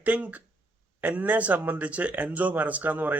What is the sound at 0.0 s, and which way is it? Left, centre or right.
A man's voice, right.